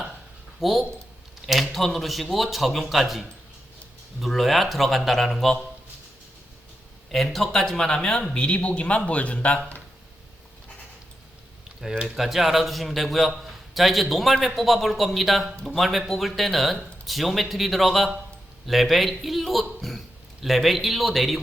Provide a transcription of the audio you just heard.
고 엔터 누르시고 적용까지 눌러야 들어간다라는 거. 엔터까지만 하면 미리 보기만 보여준다. 자, 여기까지 알아두시면 되고요. 자, 이제 normal map 뽑아볼 겁니다. Normal map 뽑을 때는 geometry 들어가 레벨 1로 내리고.